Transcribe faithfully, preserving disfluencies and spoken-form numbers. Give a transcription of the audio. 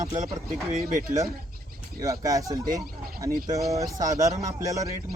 आपल्याला प्रत्येक वेळी भेटलं किंवा काय असेल ते. आणि इथं साधारण आपल्याला रेट.